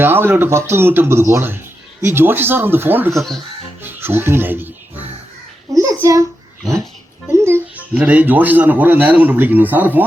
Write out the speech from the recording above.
രാവിലെ തൊട്ട് 10-150 കോളായി. ഈ ജോഷി സാർ എന്ത് ഫോൺ എടുക്കാത്ത? ഷൂട്ടിങ്ങിലായിരിക്കും. എന്താ? ഏ? എന്ത്? ഇല്ലടേ, ജോഷി സാറിനെ കുറെ നേരം കൊണ്ട് വിളിക്കുന്നു. Sir phone.